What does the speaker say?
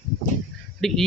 అంటే ఈ